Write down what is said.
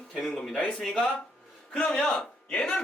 되는 겁니다. 알겠습니까? 그러면 얘는